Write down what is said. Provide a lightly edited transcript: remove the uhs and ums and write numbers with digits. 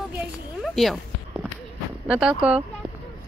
Běžím. Jo. Natálko.